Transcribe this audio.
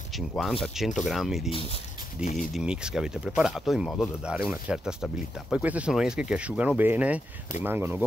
50-100 grammi di mix che avete preparato, in modo da dare una certa stabilità. Poi queste sono esche che asciugano bene, rimangono.